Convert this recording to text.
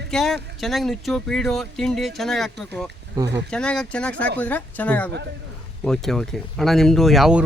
ಅದಕ್ಕೆ ಚೆನ್ನಾಗಿ ನುಚ್ಚು, ಪೀಡು, ತಿಂಡಿ ಚೆನ್ನಾಗಿ ಹಾಕ್ಬೇಕು. ಹಾಂ ಹಾಂ ಚೆನ್ನಾಗಿ ಸಾಕಿದ್ರೆ ಚೆನ್ನಾಗಾಗುತ್ತೆ. ಓಕೆ ಓಕೆ ಅಣ್ಣ, ನಿಮ್ಮದು ಯಾವ ಊರು?